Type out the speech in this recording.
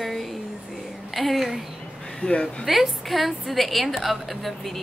Very easy. Anyway, this comes to the end of the video.